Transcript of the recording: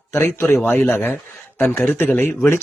திரைத்துறை வாயிலாக தன் கருத்துக்களை.